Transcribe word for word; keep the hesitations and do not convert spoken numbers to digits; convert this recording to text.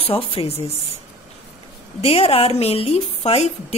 Of phrases. There are mainly five.